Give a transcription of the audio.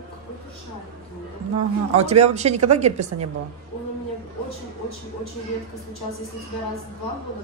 Какой-то шарик. Ага. А у тебя вообще никогда герпеса не было? Он у меня очень-очень-очень редко случался. Если у тебя раз в 2 года,